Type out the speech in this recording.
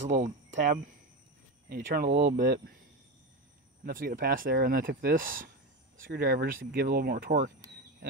A little tab, and you turn it a little bit, enough to get it past there. And then I took this screwdriver just to give it a little more torque, and